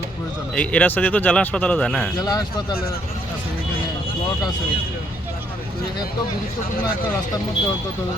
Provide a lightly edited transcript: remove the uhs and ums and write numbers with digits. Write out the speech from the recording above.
প্রয়োজন আছে। এই রাস্তা দিয়ে তো জেলা হাসপাতালও যায় না? জেলা হাসপাতালে আছে, এখানে ব্লক আছে। তো এত গুরুত্বপূর্ণ একটা রাস্তার মধ্যে অন্তত।